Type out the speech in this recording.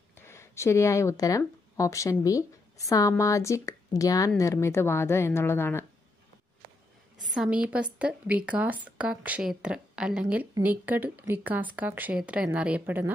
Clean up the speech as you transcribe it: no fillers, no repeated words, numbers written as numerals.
ശരിയായ ഉത്തരം option B സാമാജിക് Gyan നിർമ്മിതവാദ് എന്നുള്ളതാണ്. സമീപസ്ഥ വികാസ് കാ ക്ഷേത്ര അല്ലെങ്കിൽ നിക്കട് വികാസ് കാ ക്ഷേത്ര എന്നറിയപ്പെടുന്ന